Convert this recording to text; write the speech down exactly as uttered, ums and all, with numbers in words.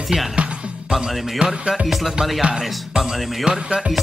Palma de Mallorca, Islas Baleares. Palma de Mallorca,